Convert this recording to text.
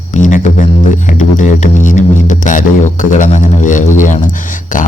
മീനൊക്കെ വെന്ത് അടിപൊളിയായിട്ട് മീനും മീനിന്റെ തലയും ഒക്കെ കിടന്ന് അങ്ങനെ വേവുകയാണ്.